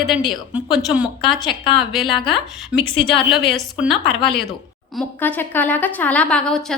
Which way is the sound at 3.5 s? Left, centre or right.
Centre.